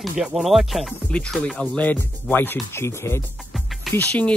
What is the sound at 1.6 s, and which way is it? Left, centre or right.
Speech, left.